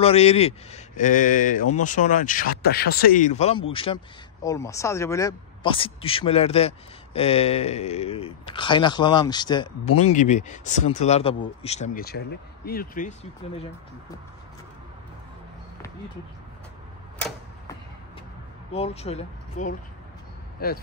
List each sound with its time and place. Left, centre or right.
0.0 s speech: centre
18.7 s speech: centre